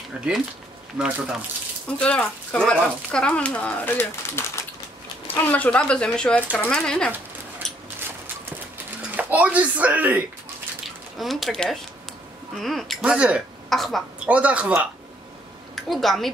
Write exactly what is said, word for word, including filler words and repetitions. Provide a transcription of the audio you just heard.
עדין? מה אותו טעם? אותו דבר. לא רע. קרמל רגיל. אין משהו רע בזה, מישהו אוהב קרמל, הנה. עוד ישראלי! הוא מתרגש. מה זה? אחווה. עוד אחווה. הוא גם.